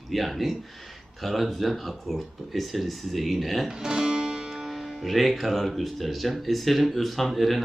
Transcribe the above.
Yani kara düzen akortlu eseri size yine Re karar göstereceğim. Eserim Özhan Eren.